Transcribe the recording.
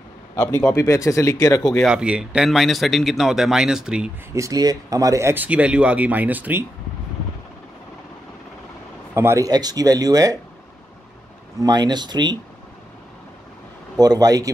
अपनी कॉपी पे अच्छे से लिख के रखोगे आप ये। 10 माइनस 13 कितना होता है? -3। इसलिए हमारे x की वैल्यू आ गई -3। हमारी x की वैल्यू है -3 और y की।